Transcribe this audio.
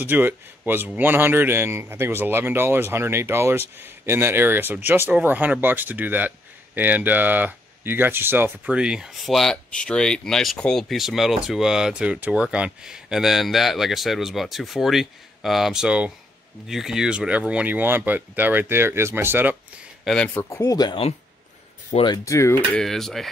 To do it was 100 and I think it was $11, $108 in that area. So just over 100 bucks to do that. And you got yourself a pretty flat, straight, nice cold piece of metal to work on. And then that, like I said, was about $240. So you can use whatever one you want, but that right there is my setup. And then for cool down, what I do is I